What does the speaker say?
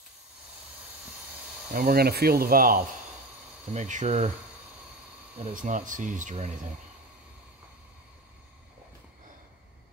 And we're going to feel the valve to make sure that it's not seized or anything.